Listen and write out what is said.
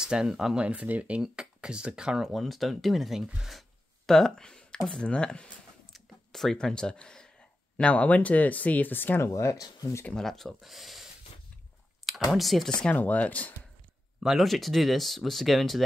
Then I'm waiting for new ink because the current ones don't do anything. But other than that, free printer. Now I went to see if the scanner worked. Let me just get my laptop. I wanted to see if the scanner worked. My logic to do this was to go into the